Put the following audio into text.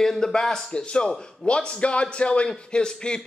In the basket. So what's God telling his people?